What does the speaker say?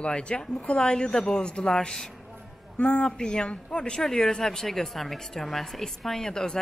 Kolayca. Bu kolaylığı da bozdular. Ne yapayım? Bu arada şöyle yöresel bir şey göstermek istiyorum ben size. İspanya'da özellikle.